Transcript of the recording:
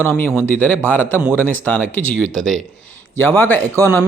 Economy ಹೊಂದಿದರೆ ಭಾರತ ಮೂರನೇ ಸ್ಥಾನಕ್ಕೆ ಜಿಗಿಯುತ್ತದೆ. ಯಾವಾಗ ಎಕಾನಮಿ.